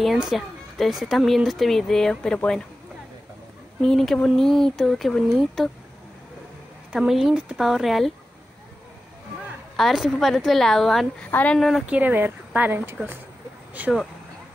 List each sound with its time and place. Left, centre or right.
0.2 s speech: centre
3.8 s speech: centre
6.9 s speech: centre
9.8 s speech: centre
11.2 s speech: left
11.5 s speech: centre
11.8 s speech: centre